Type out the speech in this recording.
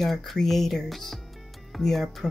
We are creators. We are